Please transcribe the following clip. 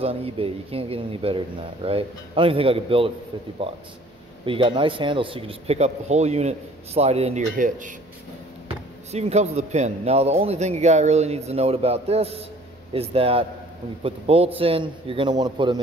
On eBay, you can't get any better than that, right? I don't even think I could build it for 50 bucks. But you got nice handles so you can just pick up the whole unit, slide it into your hitch. This even comes with a pin. Now, the only thing you guy really needs to note about this is that when you put the bolts in, you're going to want to put them